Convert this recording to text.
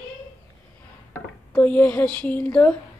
तो ये है शील्ड।